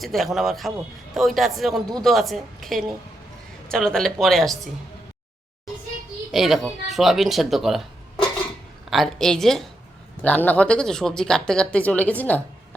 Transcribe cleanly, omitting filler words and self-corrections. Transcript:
তো এখন আবার খাবো, তো ওইটা আছে, যখন দুধও আছে খেয়ে নিই। চলো তাহলে পরে আসছি। এই দেখো সোয়াবিন সেদ্ধ করা, আর এই যে রান্নাঘর দেখেছো সবজি কাটতে কাটতেই চলে গেছি না।